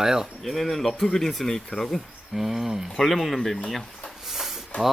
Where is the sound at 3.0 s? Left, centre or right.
Centre.